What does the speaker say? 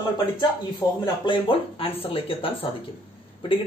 നമ്മൾ പഠിച്ച ഈ ഫോർമുല അപ്ലൈ ചെയ്യുമ്പോൾ ആൻസറിലേക്ക് എത്താൻ സാധിക്കും.